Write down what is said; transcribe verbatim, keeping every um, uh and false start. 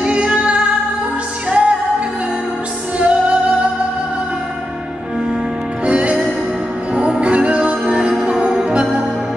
La poussière que nous sommes, et au cœur des combats.